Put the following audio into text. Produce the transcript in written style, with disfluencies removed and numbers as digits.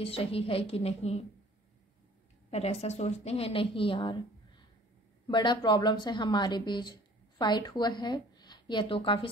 सही है कि नहीं, पर ऐसा सोचते हैं नहीं यार, बड़ा प्रॉब्लम्स है हमारे बीच, फाइट हुआ है या तो काफ़ी।